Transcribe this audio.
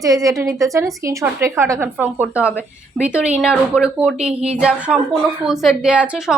যে যেটা নিতে চান স্ক্রিনশট রেখে অর্ডার কনফার্ম করতে হবে। ভিতরে ইনার, উপরে কোটি, হিজাব, সম্পূর্ণ ফুল সেট দেওয়া আছে।